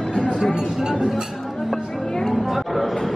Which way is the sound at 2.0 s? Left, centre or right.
Centre.